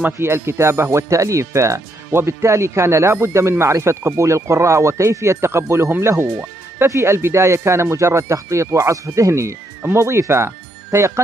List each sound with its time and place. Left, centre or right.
0.0 s speech: right